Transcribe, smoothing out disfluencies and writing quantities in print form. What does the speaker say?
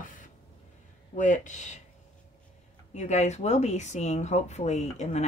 Which you guys will be seeing hopefully in the